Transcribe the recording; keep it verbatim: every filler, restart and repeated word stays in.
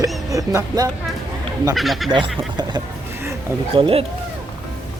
Knock knock. Knock knock daw. Ang kulit.